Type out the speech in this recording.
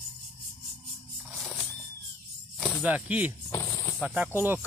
Isso daqui, para tá colocando.